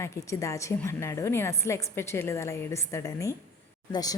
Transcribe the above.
నాకు ఇచ్చి దాచేయమన్నాడు. నేను అస్సలు ఎక్స్పెక్ట్ చేయలేదు అలా ఏడుస్తాడని. దర్శనం.